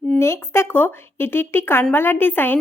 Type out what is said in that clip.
Next দেখো, এটি একটি কানবালার ডিজাইন।